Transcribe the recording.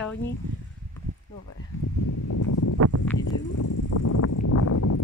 Nové.